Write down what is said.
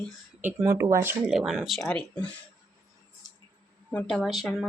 એક મોટું વાસણ લેવાનું છે આ રીતનું. મોટા વાસણમાં.